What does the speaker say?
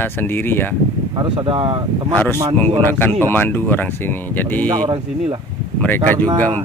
Sendiri ya. Harus ada teman, harus menggunakan pemandu orang sini. Jadi orang sini lah. Mereka juga.